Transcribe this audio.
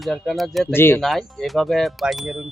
জেলখানা যে থেকে নাই, এইভাবে।